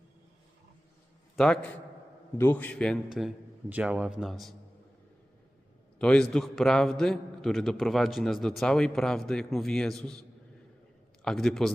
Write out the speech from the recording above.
Tak Duch Święty działa w nas. To jest Duch Prawdy, który doprowadzi nas do całej prawdy, jak mówi Jezus. A gdy